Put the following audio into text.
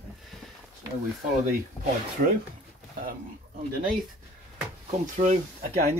So we follow the pipe through underneath, come through. Again,